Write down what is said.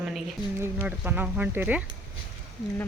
ಮನೆಗೆ. ಈಗ ನೋಡ್ರಪ್ಪ, ನಾವು ಹೊಂಟೀವಿ. ನಮ್ಮ.